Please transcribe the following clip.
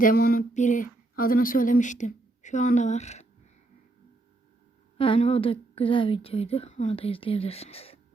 Demon'un biri adını söylemiştim. Şu anda var. Yani o da güzel videoydu. Onu da izleyebilirsiniz.